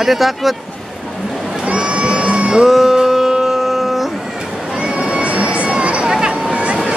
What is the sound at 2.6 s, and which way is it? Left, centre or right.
Music, centre.